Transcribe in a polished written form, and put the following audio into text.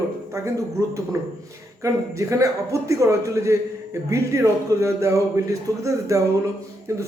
তা কিন্তু গুরুত্বপূর্ণ। কারণ যেখানে আপত্তি করা হচ্ছিলো যে বিলটি রদ করে দেওয়া হোক, বিলটি স্থগিতাদেশ দেওয়া হলো, কিন্তু।